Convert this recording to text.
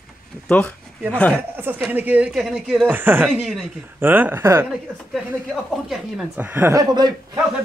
Toch? Ja, maar straks krijg je in één keer iedereen hier in één keer. Huh? Krijg je in één keer, elke ochtend krijg je hier mensen. Geen probleem, geld hebben.